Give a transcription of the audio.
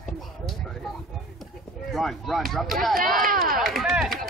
Run, run, drop the bat.